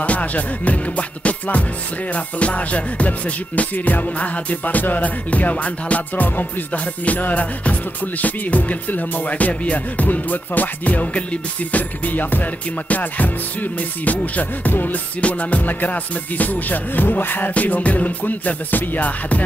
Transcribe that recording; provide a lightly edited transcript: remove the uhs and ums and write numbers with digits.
Barrage مركب واحدة طفلة صغيرة في l'âge، لابسة jupe مسيريا ومعاها débardeur، لقاو عندها la drogue en plus ظهرت mineure. حصلت كلش فيه وقلت لهم وعقابية، كنت واقفة وحدي وقال لي بالسيف ركبي، affaire كيما كال حبس sûr ما يسيبوش، طول السيلونة même la grâce ما تقيسوش. هو حار فيهم قال لهم كنت لاباس بيا حتى.